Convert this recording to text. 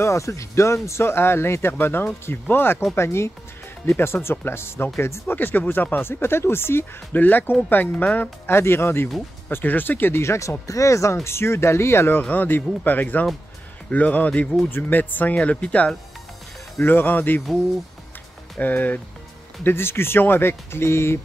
Ensuite, je donne ça à l'intervenante qui va accompagner les personnes sur place. Donc, dites-moi qu'est-ce que vous en pensez. Peut-être aussi de l'accompagnement à des rendez-vous, parce que je sais qu'il y a des gens qui sont très anxieux d'aller à leur rendez-vous, par exemple, le rendez-vous du médecin à l'hôpital, le rendez-vous de discussion avec les